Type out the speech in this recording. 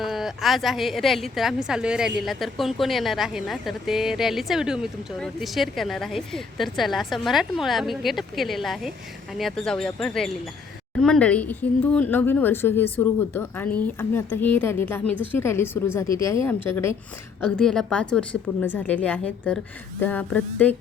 आज आहे रॅली, तर आम्ही चाललो आहे रॅलीला. तर कोण कोण येणार आहे ना, तर ते रॅलीचा व्हिडिओ मी तुमच्याबरोबरती शेअर करणार आहे. तर चला, असं मराठमोळा आम्ही गेटअप केलेला आहे आणि आता जाऊया आपण रॅलीला. मंडळी, हिंदू नवीन वर्ष हे सुरू होतं आणि आम्ही आता ही रॅलीला, आम्ही जशी रॅली सुरू झालेली आहे आमच्याकडे अगदी याला 5 वर्ष पूर्ण झालेले आहेत. तर त्या प्रत्येक.